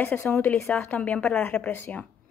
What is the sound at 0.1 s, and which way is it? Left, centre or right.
A woman's voice, left.